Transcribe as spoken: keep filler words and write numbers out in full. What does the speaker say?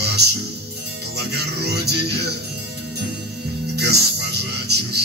Ваше благородие, госпожа чужая.